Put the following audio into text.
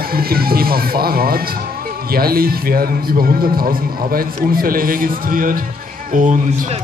Mit dem Thema Fahrrad. Jährlich werden über 100.000 Arbeitsunfälle registriert und